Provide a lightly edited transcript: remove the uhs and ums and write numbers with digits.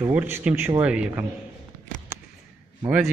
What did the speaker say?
Творческим человеком. Молодец.